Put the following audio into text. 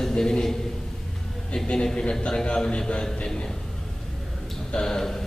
දෙවෙනි එක්දින ක්‍රිකට් තරඟාවලිය පැවැත්වෙන්නේ.